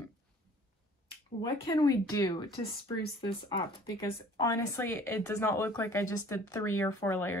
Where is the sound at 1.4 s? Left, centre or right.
Centre.